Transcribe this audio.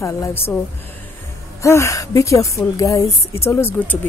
Her life. So be careful, guys. It's always good to be